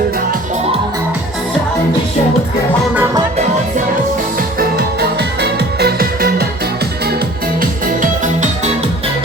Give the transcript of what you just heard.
Sam dziesiątkę, ona ma to coś.